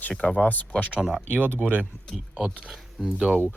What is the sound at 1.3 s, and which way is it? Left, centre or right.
Speech, right.